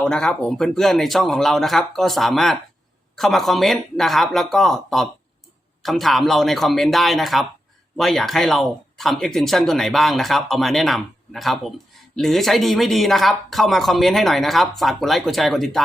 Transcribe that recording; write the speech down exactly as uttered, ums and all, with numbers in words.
นะครับผมเพื่อนๆในช่องของเรานะครับ ก็สามารถเข้ามาคอมเมนต์นะครับ แล้วก็ตอบ คำถามเราในคอมเมนต์ได้นะครับ ว่าอยากให้เราทำ extension ตัวไหนบ้างนะครับ เอามาแนะนำนะครับผมหรือใช้ดีไม่ดีนะครับ เข้ามาคอมเมนต์ให้หน่อยนะครับ ฝากกดไลค์กดแชร์กดติดตาม